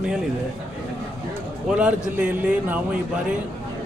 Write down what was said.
ಏನಿದೆ, ಕೋಲಾರ ಜಿಲ್ಲೆಯಲ್ಲಿ ನಾವು ಈ ಬಾರಿ.